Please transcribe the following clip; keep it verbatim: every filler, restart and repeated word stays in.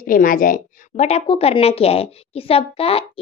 Frame आ जाए। But आपको करना क्या है कि सबका।